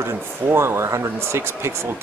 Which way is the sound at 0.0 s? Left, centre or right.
Right.